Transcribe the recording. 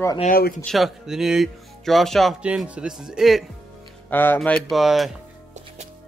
Right now we can chuck the new drive shaft in. So this is it, made by